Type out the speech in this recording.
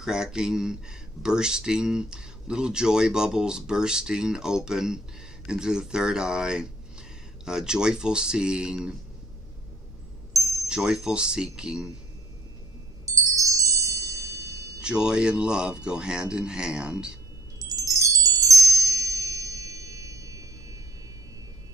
Cracking, bursting, little joy bubbles bursting open into the third eye, joyful seeing, joyful seeking. Joy and love go hand in hand.